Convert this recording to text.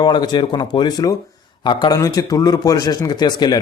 విజయవాడకు చేరుకున్న పోలీసులు అక్కడ నుంచి తుళ్లూరు పోలీస్ స్టేషన్కి తీసుకెళ్లారు.